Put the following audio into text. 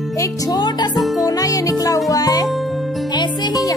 एक छोटा सा कोना ये निकला हुआ है, ऐसे ही।